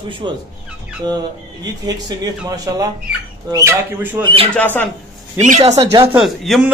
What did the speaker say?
وٕچھِو حظ، تہٕ یہِ تہِ ہیٚکہِ سُہ نِتھ ماشاء اللہ۔ تہٕ باقٕے وٕچھِو حظ، یِمن چھِ آسان جتھ حظ، یِم۔